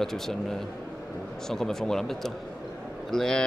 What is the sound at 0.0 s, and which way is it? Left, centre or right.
Speech, centre.